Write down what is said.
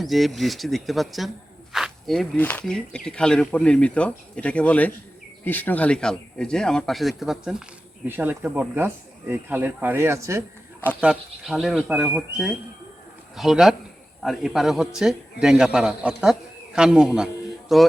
যে ব্রিজটি দেখতে পাচ্ছেন, এই ব্রিজটি একটি খালের উপর নির্মিত। এটাকে বলে কৃষ্ণখালী খাল। এই যে আমার পাশে দেখতে পাচ্ছেন বিশাল একটা বটগাছ এই খালের পাড়ে আছে। অর্থাৎ খালের ওই পারে হচ্ছে ধলঘাট আর এপারে হচ্ছে ডেঙ্গাপাড়া, অর্থাৎ খানমোহনা। তো